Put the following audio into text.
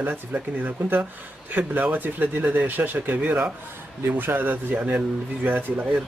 الهاتف. لكن إذا كنت تحب الهواتف التي لديها شاشة كبيرة لمشاهدة يعني الفيديوهات إلى غير.